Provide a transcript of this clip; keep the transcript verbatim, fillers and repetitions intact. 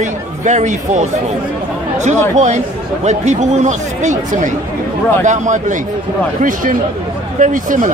Very forceful. To the point where people will not speak to me Right. about my belief. Right. Christian, very similar.